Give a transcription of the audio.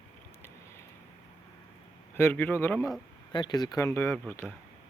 Hırgür olur ama herkesin karnı doyar burada.